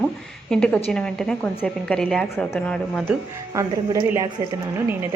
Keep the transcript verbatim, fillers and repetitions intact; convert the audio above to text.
ఇంటికి వచ్చిన వెంటనే కొంతసేపు ఇంకా రిలాక్స్ అవుతున్నాడు మధు. అందరం కూడా రిలాక్స్ అవుతున్నాను నేనైతే.